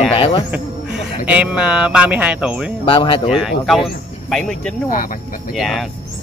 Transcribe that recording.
Trẻ quá. Em 32 tuổi. 32 tuổi. Dạ, câu 79 đúng không? Dạ.